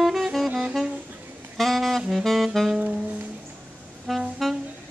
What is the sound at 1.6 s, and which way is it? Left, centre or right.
Saxophone, centre.